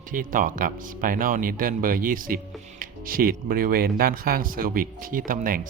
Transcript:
ที่ต่อกับ Spinal Needle เบอร์ 20 ฉีดบริเวณด้านข้าง cervix ที่ตำแหน่ง